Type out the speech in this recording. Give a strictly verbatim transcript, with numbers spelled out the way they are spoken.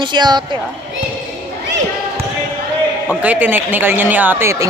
Si ate ah. Pag kayo tinechnical niya ni ate,